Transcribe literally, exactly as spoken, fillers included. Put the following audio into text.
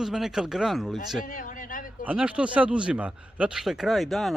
Uzme nekad granulice. Ne, ne, on je navikao. A znaš što sad uzima? Zato što je kraj dana.